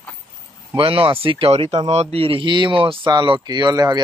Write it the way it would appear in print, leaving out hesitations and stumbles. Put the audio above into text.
Bueno, así que ahorita nos dirigimos a lo que yo les había